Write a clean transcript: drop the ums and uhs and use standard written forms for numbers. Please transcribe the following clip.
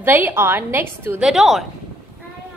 They are next to the door.